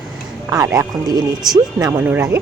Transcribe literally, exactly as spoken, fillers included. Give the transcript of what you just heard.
আর এখন দিয়ে নিচ্ছি নামানোর আগে।